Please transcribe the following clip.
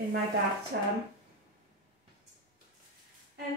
In my bathtub. And